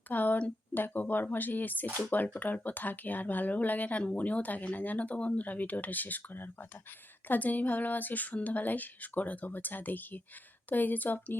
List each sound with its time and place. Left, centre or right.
0.1 s speech: left